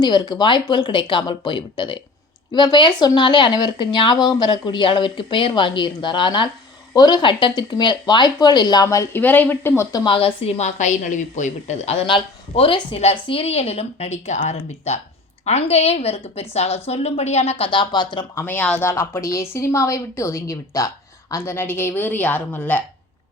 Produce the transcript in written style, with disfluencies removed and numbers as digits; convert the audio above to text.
இவருக்கு வாய்ப்புகள் கிடைக்காமல் போய்விட்டது. இவர் பெயர் சொன்னாலே அனைவருக்கும் ஞாபகம் வரக்கூடிய அளவிற்கு பெயர் வாங்கியிருந்தார். ஆனால் ஒரு கட்டத்திற்கு மேல் வாய்ப்புகள் இல்லாமல் இவரை விட்டு மொத்தமாக சினிமா கை நழுவி போய்விட்டது. அதனால் ஒரு சிலர் சீரியலிலும் நடிக்க ஆரம்பித்தார். அங்கேயே இவருக்கு பெருசாக சொல்லும்படியான கதாபாத்திரம் அமையாததால் அப்படியே சினிமாவை விட்டு ஒதுங்கிவிட்டார். அந்த நடிகை வேறு யாருமல்ல.